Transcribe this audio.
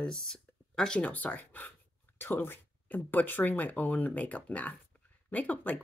Actually, no, sorry. Totally butchering my own makeup math. Makeup, like